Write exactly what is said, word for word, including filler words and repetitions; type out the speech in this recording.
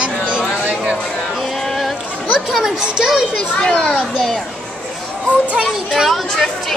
No, I like it without. Yeah. Look how much jellyfish there are up there. Oh, tiny, tiny. They're all drifting.